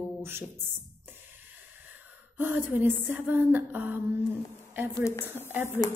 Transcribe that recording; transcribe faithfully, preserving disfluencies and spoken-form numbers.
Shifts. Uh, twenty-seven. Um, every, every.